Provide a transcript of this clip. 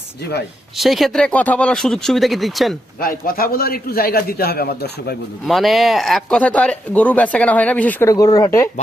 জি ভাই। সেই ক্ষেত্রে কথা বলার সুযোগ সুবিধা কি দিচ্ছেন? ভাই, কথা বলার একটু জায়গা দিতে হবে আমার দর্শক ভাই বন্ধু। মানে এক কথায় তো আর গরু বেচা কেনা হয় না, বিশেষ করে গরুর হাটে।